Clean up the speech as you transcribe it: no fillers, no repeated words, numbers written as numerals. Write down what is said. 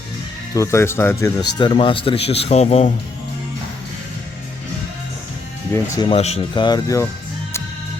Tutaj jest nawet jeden Stairmaster się schował. Więcej maszyn cardio.